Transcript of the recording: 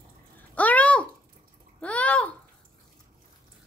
Oh no! Oh!